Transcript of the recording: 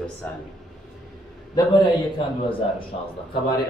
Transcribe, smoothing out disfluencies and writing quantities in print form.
سامی. لە بەراییەکان 2016 قەبارەی.